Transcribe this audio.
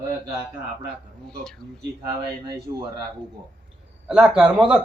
હવે કાકા, આપણા ઘરમાં તો ફૂંચી ખાવાય નહીં, શું વર રાખવું કો? એટલે આ ઘરમાં તો.